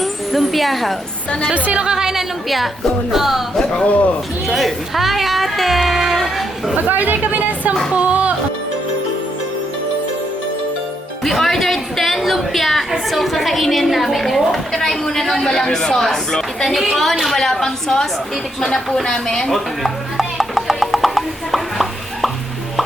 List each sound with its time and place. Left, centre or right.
0.0 s speech: centre
1.7 s speech: right
2.1 s a woman's voice: centre
3.8 s speech: left
4.4 s a woman's voice: centre
6.2 s a sound: centre
6.7 s speech: right
7.9 s music: right
11.2 s music: centre
13.1 s a woman's voice: centre
14.8 s a woman's voice: centre
16.6 s a woman's voice: centre
19.0 s speech: centre
19.5 s music: centre